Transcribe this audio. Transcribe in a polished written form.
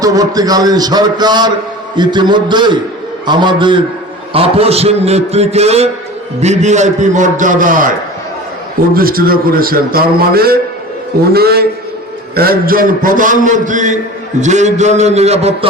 অন্তর্বর্তীকালীন সরকার ইতিমধ্যেই আমাদের আপসহীন নেত্রীকে ভিভিআইপি মর্যাদায় অধিষ্ঠিত করেছেন। তার মানে উনি একজন প্রধানমন্ত্রী যেই ধরনের নিরাপত্তা।